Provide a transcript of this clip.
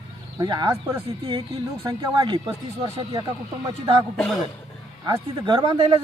म्हणजे आज परिस्थिती आहे की लोकसंख्या वाढली, 35 वर्षात एका कुटुंबाची 10 कुटुंब झाली. आज तिथं घर बांधायला.